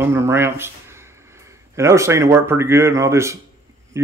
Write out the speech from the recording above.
Aluminum ramps. And those seem to work pretty good, and I'll just